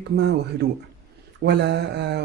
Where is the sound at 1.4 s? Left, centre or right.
Right.